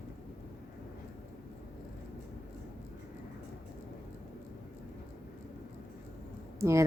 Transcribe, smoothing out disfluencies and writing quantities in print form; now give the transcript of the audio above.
ఈ